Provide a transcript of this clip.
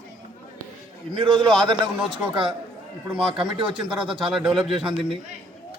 ఇన్ని రోజులు ఆదరణకు నోచుకోక ఇప్పుడు మా కమిటీ వచ్చిన తర్వాత చాలా డెవలప్ చేశాను దీన్ని.